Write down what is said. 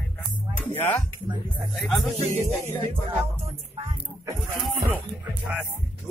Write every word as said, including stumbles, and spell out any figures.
Ya, anochengeta. Uno.